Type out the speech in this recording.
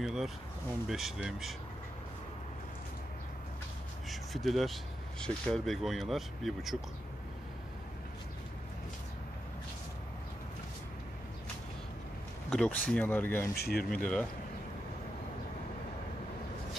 Begonyalar 15 liraymış. Şu fideler, şeker begonyalar 1,5. Gloksinyalar gelmiş 20 lira.